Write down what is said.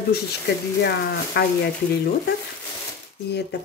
Подушечка для авиаперелетов. И это